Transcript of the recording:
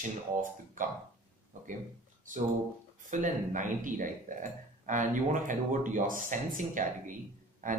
Of the gun. Okay, so fill in 90 right there, and you want to head over to your sensing category and